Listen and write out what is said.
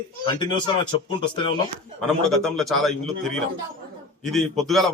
Continuous గా మనం చెప్పుకుంటూ వస్తూనే ఉన్నాం. మనం కూడా గతంలో చాలా ఇండ్లు తిరిగినాం. ఇది పొద్దుగాల.